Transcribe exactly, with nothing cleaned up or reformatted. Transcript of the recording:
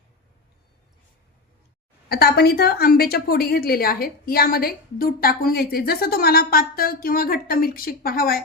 आता आपण इथं आंब्याच्या फोडी घेतलेल्या आहेत, यामध्ये दूध टाकून घ्यायचे. जसं तुम्हाला पातळ किंवा घट्ट मिल्कशेक हवाय.